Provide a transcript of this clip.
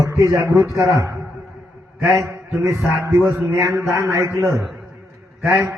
भक्ती जागृत करा. काय तुम्ही 7 दिवस ज्ञानदान ऐकलं काय?